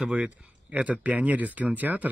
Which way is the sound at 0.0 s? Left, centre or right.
Centre.